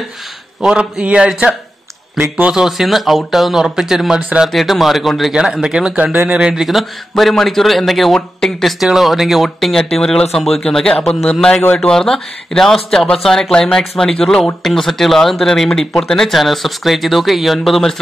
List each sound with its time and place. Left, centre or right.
0.6 s speech: centre
2.5 s speech: centre
4.5 s a man's voice: centre
5.3 s a man's voice: centre
8.7 s a man's voice: centre